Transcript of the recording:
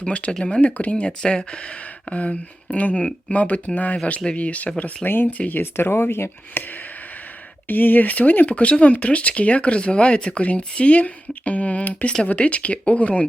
Тому що для мене коріння — це, ну, мабуть, найважливіше в рослинці, її здоров'ї. І сьогодні покажу вам трошечки, як розвиваються корінці після водички у ґрунті.